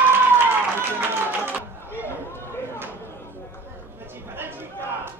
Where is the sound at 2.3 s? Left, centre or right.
Left.